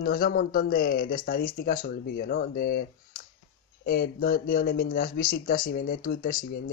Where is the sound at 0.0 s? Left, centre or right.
Left.